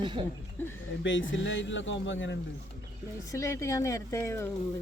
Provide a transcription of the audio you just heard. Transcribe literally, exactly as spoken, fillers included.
ബേസിലായിട്ടുള്ള combo എങ്ങനെയുണ്ട്? ബേസിലായിട്ട് ഞാൻ നേരത്തെ.